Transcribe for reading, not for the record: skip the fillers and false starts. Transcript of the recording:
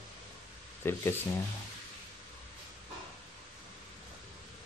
Steel case-nya.